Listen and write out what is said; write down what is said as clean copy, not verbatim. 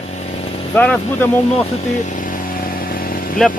Зараз будемо вносити для